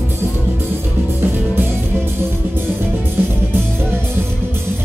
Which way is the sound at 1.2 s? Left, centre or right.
Right.